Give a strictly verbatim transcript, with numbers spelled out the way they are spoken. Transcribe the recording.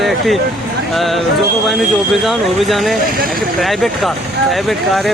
একটি আহ, যৌথ বাহিনীর যে অভিযান, অভিযানে একটি private car private কারে।